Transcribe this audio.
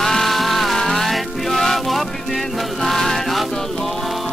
We are walking in the light of the Lord.